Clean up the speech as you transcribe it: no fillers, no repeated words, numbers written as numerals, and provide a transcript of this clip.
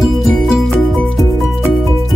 (no speech)